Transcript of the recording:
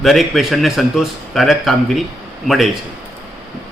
દરેક પેશન્ટને સંતોષકારક કામગીરી મળેલ છે.